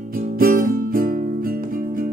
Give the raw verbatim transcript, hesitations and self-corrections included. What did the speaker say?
(no speech)